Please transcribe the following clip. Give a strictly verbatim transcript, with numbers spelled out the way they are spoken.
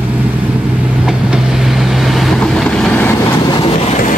(no speech)